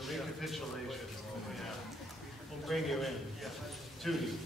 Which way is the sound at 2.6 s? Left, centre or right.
Centre.